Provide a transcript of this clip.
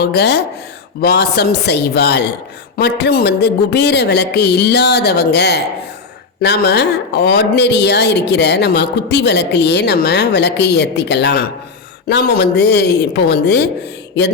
வாசம் செய்வாள். மற்றும் குபேர விளக்கு இல்லாதவங்க நாம் ஆர்டினரியாக இருக்கிற நம்ம குத்தி விளக்குலேயே நம்ம விளக்கு ஏற்றிக்கலாம். நாம் இப்போ.